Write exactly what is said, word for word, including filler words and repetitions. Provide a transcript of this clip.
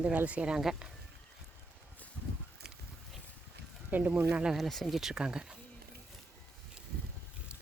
வந்து வேலை செய்கிறாங்க. ரெண்டு மூணு நாளாக வேலை செஞ்சிட்ருக்காங்க.